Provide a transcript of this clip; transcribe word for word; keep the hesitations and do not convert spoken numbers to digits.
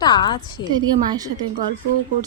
আছে। তো এদিকে মায়ের সাথে গল্পও করছি।